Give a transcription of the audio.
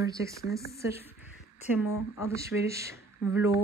Göreceksiniz. Sırf Temu alışveriş vlog.